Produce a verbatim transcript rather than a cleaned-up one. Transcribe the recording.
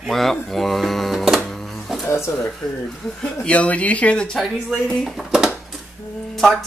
Wah, wah. That's what I heard. Yo, when you hear the Chinese lady talk.